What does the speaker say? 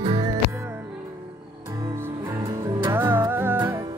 (no speech)